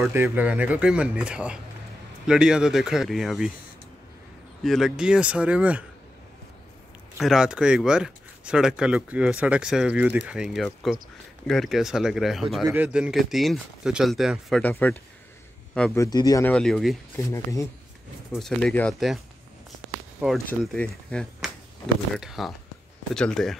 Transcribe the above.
और टेप लगाने का कोई मन नहीं था। लड़ियाँ तो देखा रही हैं अभी, ये लग गई हैं सारे में। रात को एक बार सड़क का लुक, सड़क से व्यू दिखाएंगे आपको, घर कैसा लग रहा है हमारा। बज भी गए दिन के 3, तो चलते हैं फटाफट। अब दीदी आने वाली होगी कहीं ना कहीं, तो उसे लेके आते हैं और चलते हैं। 2 मिनट, हाँ तो चलते हैं।